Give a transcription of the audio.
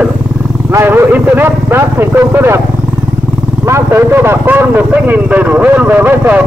Ngày hội Internet đã thành công tốt đẹp, mang tới cho bà con một cách nhìn đầy đủ hơn về vai trò.